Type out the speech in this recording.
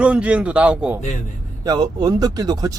드론 주행도 나오고. 네네네. 야, 언덕길도.